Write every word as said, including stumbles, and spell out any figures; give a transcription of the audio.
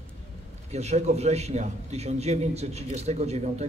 Pierwszego września tysiąc dziewięćset trzydziestego dziewiątego.